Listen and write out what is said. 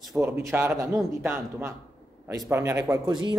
sforbiciarla, non di tanto, ma risparmiare qualcosina.